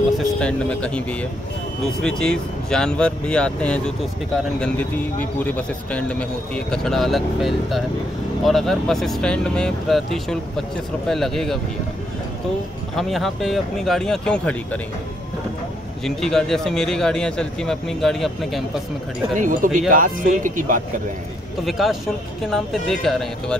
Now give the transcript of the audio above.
Bus stand में कहीं भी है। दूसरी चीज़, जानवर भी आते हैं जो, तो उसके कारण गंदगी भी पूरे बस स्टैंड में होती है, कचरा अलग फैलता है। और अगर बस स्टैंड में प्रतिशुल्क 25 रुपये लगेगा भैया, तो हम यहाँ पे अपनी गाड़ियाँ क्यों खड़ी करेंगे? जिनकी गाड़ी, जैसे मेरी गाड़ियाँ चलती, मैं अपनी गाड़ियाँ अपने कैंपस में खड़ी करूँगा। नहीं, वो तो विकास शुल्क की बात कर रहे हैं। तो विकास शुल्क के नाम पे दे क्या रहे हैं?